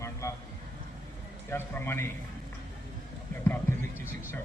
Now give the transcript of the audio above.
मांडला. त्याचप्रमाणे आपल्या प्राथमिकचे शिक्षक.